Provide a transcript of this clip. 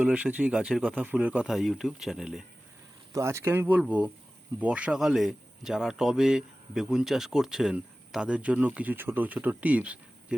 চলে এসেছি গাছের কথা ফুলের কথা ইউটিউব চ্যানেলে। তো আজকে আমি বলবো, বর্ষাকালে যারা টবে বেগুন চাষ করছেন তাদের জন্য কিছু ছোট ছোট টিপস। যে